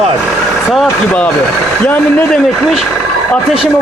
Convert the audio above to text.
Saat. Saat gibi abi. Yani ne demekmiş? Ateşimi